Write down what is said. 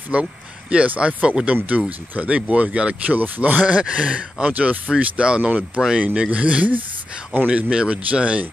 Flow. Yes, I fuck with them dudes because they boys got a killer flow. I'm just freestyling on the brain, nigga. On his Mary Jane.